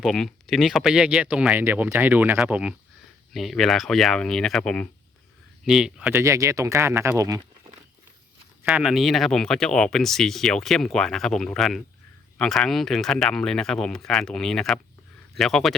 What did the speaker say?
ผมทีนี้เขาไปแยกแยะตรงไหนเดี๋ยวผมจะให้ดูนะครับผม นี่เวลาเขายาวอย่างนี้นะครับผม นี่เขาจะแยกแยะตรงก้านนะครับผม ก้านอันนี้นะครับผมเขาจะออกเป็นสีเขียวเข้มกว่านะครับผมทุกท่าน บางครั้งถึงขั้นดำเลยนะครับผมก้านตรงนี้นะครับ แล้วเขาก็จะ